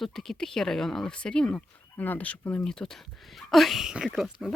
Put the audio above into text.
Тут такий тихий район, але все рівно не треба, щоб вони мені тут. Ой, як класно, да?